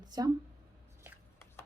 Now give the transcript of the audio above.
Ця.